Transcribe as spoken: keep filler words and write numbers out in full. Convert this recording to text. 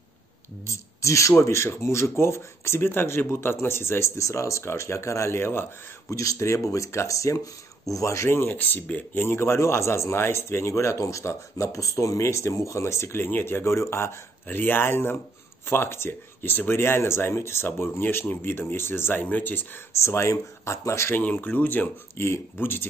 дешевейших мужиков, к тебе также и будут относиться. А если ты сразу скажешь: я королева, будешь требовать ко всем уважения к себе. Я не говорю о зазнайстве, я не говорю о том, что на пустом месте муха на стекле. Нет, я говорю о реальном факте. Если вы реально займетесь собой внешним видом, если займетесь своим отношением к людям и будете